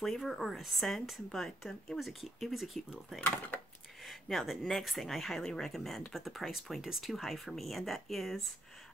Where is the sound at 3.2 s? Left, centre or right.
Left.